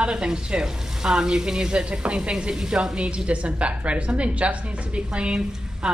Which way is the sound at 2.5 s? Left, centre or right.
Centre.